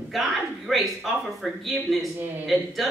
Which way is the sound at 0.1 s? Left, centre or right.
Centre.